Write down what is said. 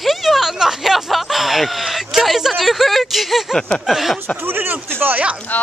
Hej Johanna! Jag bara, Kajsa, du är sjuk! Hon tog det lugnt i början.